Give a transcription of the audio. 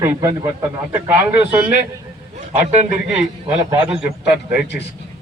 ఇబ్బంది పడతాను అంటే కాంగ్రెస్ వాళ్ళే అడ్డం తిరిగి వాళ్ళ బాధలు చెప్తారు. దయచేసి.